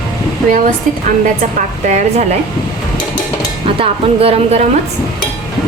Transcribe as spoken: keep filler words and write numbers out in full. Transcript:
व्यवस्थित आंब्याचा पाक तयार झाला आहे. आता आपण गरम गरमच.